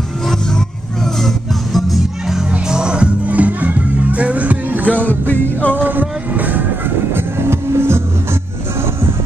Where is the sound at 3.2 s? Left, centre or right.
Right.